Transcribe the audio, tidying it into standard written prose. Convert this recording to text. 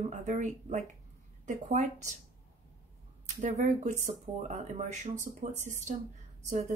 Are very, like, they're very good support, emotional support system. So